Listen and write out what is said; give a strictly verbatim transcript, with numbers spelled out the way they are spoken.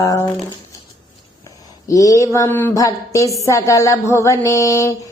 ఏవం భక్తిః సకల భువనే.